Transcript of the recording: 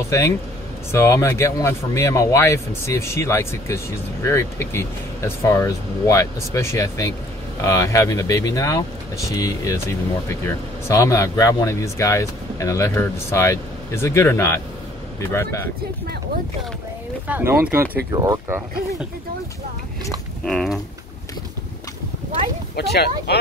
Thing. So I'm gonna get one for me and my wife and see if she likes it, because she's very picky as far as what, especially I think having a baby now, that she is even more pickier. So I'm gonna grab one of these guys and I let her decide is it good or not. Be right back. Take my orca away without No one's gonna take your orca. Because the door's locked. Why is Watch out.